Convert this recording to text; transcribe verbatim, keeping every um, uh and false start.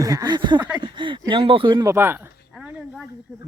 ยังบ่ขึ้นบ่ป้า อันนั้นหนึ่งก็จะคือ